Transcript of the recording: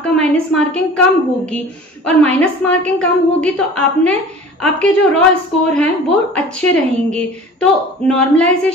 Minus marking कम होगी और minus marking कम होगी तो आपके जो रॉ स्कोर हैं वो अच्छे रहेंगे। तो नॉर्मलाइजेशन।